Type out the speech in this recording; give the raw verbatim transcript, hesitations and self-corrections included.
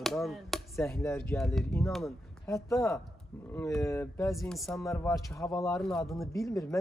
Zənglər gəlir, inanın. Hətta e, bəzi insanlar var ki, havaların adını bilmir. Mən